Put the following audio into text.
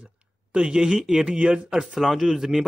तो यही 8 ईयर्स अरसलान जो ज़मीन।